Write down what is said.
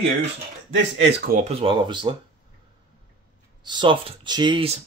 Use this is Co-op as well, obviously. Soft cheese.